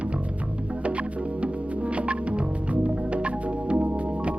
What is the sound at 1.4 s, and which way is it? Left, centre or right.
Music, right.